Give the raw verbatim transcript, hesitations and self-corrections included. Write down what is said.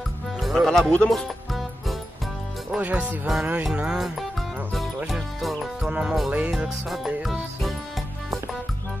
Vai pra labuta, moço. Ô, Jessivano, hoje não. Hoje eu tô, tô numa moleza que só Deus.